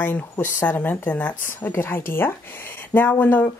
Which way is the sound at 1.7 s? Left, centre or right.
Left.